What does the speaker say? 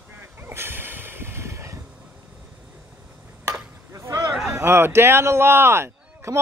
Yes, sir. Oh, down the line.